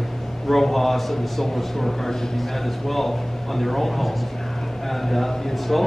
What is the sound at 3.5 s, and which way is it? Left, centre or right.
A man's voice, centre.